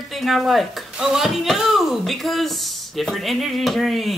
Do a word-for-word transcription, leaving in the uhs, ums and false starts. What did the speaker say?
Thing I like. Alani Nu, because different energy drink.